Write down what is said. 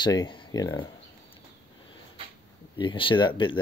See, you know, you can see that bit there.